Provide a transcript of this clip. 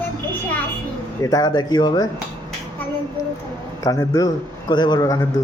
280। এ টাকা দিয়ে কি হবে? কানের দুল। কানের দুল? কোথায় পড়বে কানের দুল?